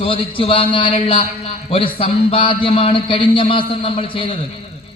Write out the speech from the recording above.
ചോദിച്ചു വാങ്ങാനുള്ള ഒരു സമ്പാദ്യമാണ് കഴിഞ്ഞ മാസം നമ്മൾ ചെയ്തത്.